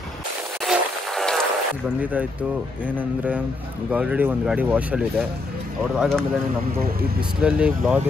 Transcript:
ಬಂದಿದ್ದಾಯಿತು. ಏನಂದರೆ ಈಗ ಆಲ್ರೆಡಿ ಒಂದು ಗಾಡಿ ವಾಶಲ್ಲಿದೆ, ಅವ್ರದ್ದು ಆಗಾಮೇಲೆ ನಮ್ಮದು. ಈ ಬಿಸಿಲಲ್ಲಿ ವ್ಲಾಗ್.